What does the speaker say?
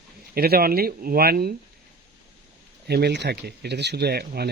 এটাতে only 1 ml থাকে, এটাতে শুধু 1।